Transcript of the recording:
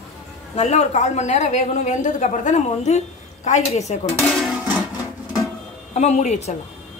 நல்லா ஒரு 1/4 மணி நேரம் வேகணும். வெந்ததுக்கப்புறம் தான் நம்ம வந்து காய்கறியை சேர்க்கணும். நம்ம மூடி வச்சிடலாம்.